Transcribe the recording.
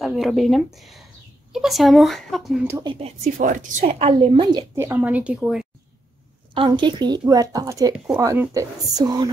Davvero bene. E passiamo appunto ai pezzi forti, cioè alle magliette a maniche corte. Anche qui guardate quante sono.